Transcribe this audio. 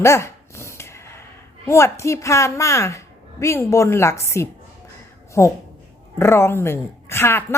เด้อ งวดที่ผ่านมาวิ่งบนหลัก10 6รอง1ขาดเนาะ